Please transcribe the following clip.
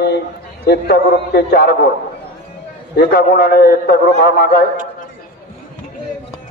एकता ग्रुपचे 4 गुण. एका गुणाने एकता ग्रुप हा माग आहे.